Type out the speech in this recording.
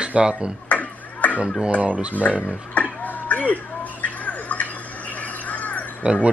Stop him from doing all this madness? Like, what